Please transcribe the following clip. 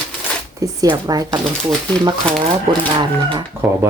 ที่เสียบไว้กับหลวงปู่ที่มาขอบนบานนะคะ ขอบ